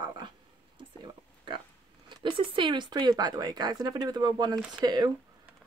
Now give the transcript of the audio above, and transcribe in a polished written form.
Let's see what we've got. This is series 3, by the way, guys. I never knew there were 1 and 2.